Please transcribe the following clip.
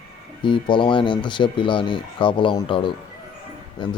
ఈ పొలం ఆయన ఎంతసేపు ఇలా అని కాపలా ఉంటాడు. ఎంత.